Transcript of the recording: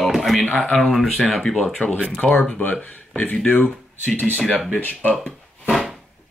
I mean, I don't understand how people have trouble hitting carbs, but if you do, CTC that bitch up.